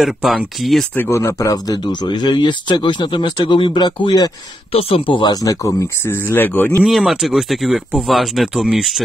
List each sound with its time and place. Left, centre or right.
0.0 s speech: centre
0.9 s speech: left
1.8 s speech: left
5.0 s speech: left
5.3 s speech: left
6.9 s speech: centre